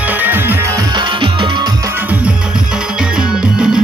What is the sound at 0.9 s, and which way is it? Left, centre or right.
Music, right.